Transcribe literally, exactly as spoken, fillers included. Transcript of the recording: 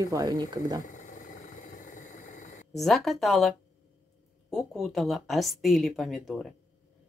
Никогда. Закатала, укутала, остыли помидоры.